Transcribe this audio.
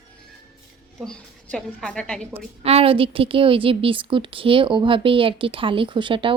তো চলো খাওয়া দাওয়াটা আগে করি। আর ওদিক থেকে ওই যে বিস্কুট খেয়ে ওভাবেই আর কি খালি খোসাটাও।